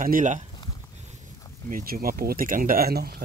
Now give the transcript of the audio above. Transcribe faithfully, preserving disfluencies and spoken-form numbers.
Kanila. Medyo maputik ang daan, no?